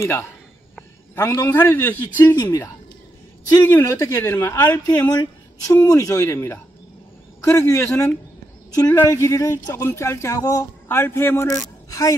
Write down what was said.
방동사니도 역시 질깁니다. 질기면 어떻게 해야 되냐면 RPM을 충분히 줘야 됩니다. 그러기 위해서는 줄날 길이를 조금 짧게 하고 RPM을 하이.